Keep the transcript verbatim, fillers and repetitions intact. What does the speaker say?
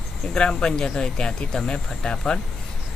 કે ગ્રામ પંચાયત હોય, ત્યાંથી તમે ફટાફટ.